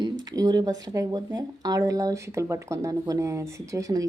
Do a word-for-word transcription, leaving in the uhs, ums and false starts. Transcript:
Urea బస్తాకాయకి పోతే ఆడవాళ్ళ చిక్కలు పట్టుకుంది అనుకునే సిచ్యువేషన్.